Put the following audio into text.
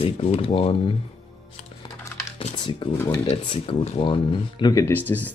A good one. That's a good one. That's a good one. Look at this. This is